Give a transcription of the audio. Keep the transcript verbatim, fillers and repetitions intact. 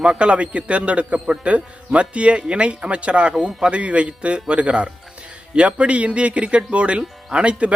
மக்களவைக்கு தேர்ந்தெடுக்கப்பட்டு மத்திய இணை அமைச்சராகவும் பதவி வகித்து வருகிறார். எப்படி இந்திய கிரிக்கெட் போர்டில் அனைத்து.